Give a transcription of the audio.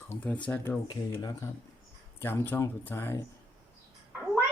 ของเธอแซดก็โอเคอยู่แล้วครับ จำช่องสุดท้าย ไม่